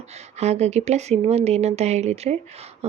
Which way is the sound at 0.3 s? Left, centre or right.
Right.